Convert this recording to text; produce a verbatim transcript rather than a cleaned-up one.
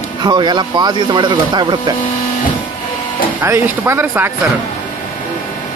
ಅವಾಗೆಲ್ಲ ಪಾಸ್ ಗೀಸ್ ಮಾಡಿದ್ರೆ ಗೊತ್ತಾಗ್ಬಿಡುತ್ತೆ. ಅದೇ ಇಷ್ಟು ಬಂದರೆ ಸಾಕು ಸರ್.